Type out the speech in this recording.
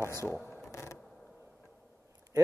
Apostle.